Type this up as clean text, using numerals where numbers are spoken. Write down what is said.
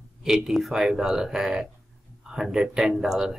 $85 है, $110।